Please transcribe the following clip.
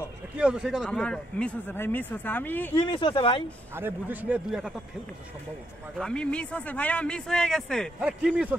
কি হয়েছে সেই কথা খুলে কর। আমার মিস হচ্ছে ভাই, মিস হচ্ছে। আমি কি মিস হচ্ছে ভাই? আরে বুঝিস নে, দুই একটা তো ফেল করছে সম্ভবত। আমি মিস হচ্ছে ভাই, আমার মিস হয়ে গেছে। আরে কি মিস?